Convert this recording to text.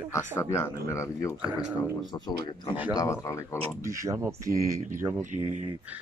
A Stabiano è meraviglioso questo sole che tramontava tra le colonne. Diciamo che.